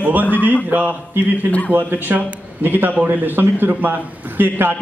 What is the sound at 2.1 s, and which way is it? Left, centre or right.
A man's voice, right.